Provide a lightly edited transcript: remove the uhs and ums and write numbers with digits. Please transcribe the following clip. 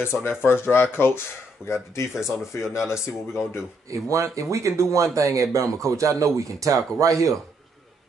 On that first drive, Coach, we got the defense on the field now. Let's see what we're going to do. If we can do one thing at Bama, Coach, I know we can tackle right here.